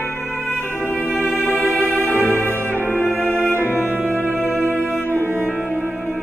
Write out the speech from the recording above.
(no speech)